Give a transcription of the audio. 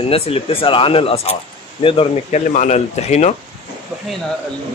الناس اللي بتسأل عن الأسعار، نقدر نتكلم عن الطحينه. الطحينه.